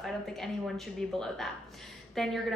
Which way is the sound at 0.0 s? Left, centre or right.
Centre.